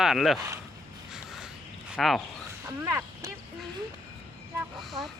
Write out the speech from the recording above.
านเลย อ้าว สำหรับคลิปนี้ เราก็ขอ